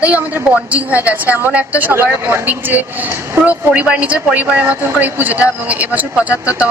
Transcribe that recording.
আমাদের বন্ডিং হয়ে গেছে, এমন একটা সবার বন্ডিং যে পুরো পরিবার নিজের পরিবারের মতন করে এই পুজোটা। এবং এবছর 75তম।